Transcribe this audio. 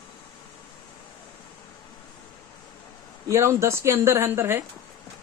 ये अराउंड 10 के अंदर है।